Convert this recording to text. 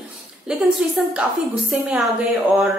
लेकिन श्रीसंत काफी गुस्से में आ गए और